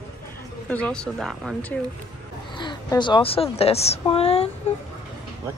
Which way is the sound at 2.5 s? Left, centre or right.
Centre.